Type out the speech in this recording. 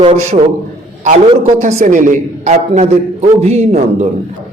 দর্শক, আলোর কথা চ্যানেলে আপনাদের অভিনন্দন।